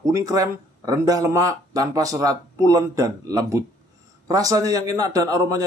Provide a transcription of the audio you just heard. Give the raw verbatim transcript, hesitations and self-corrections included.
Kuning krem, rendah lemak, tanpa serat, pulen, dan lembut. Rasanya yang enak dan aromanya.